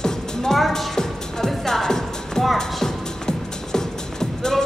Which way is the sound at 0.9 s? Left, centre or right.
Centre.